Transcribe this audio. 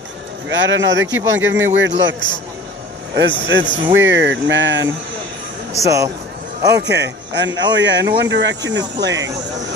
I don't know, they keep on giving me weird looks. It's weird, man. So, okay. And oh yeah, and One Direction is playing.